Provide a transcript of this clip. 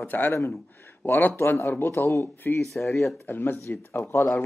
وتعالى منه. وأردت أن أربطه في سارية المسجد، أو قال.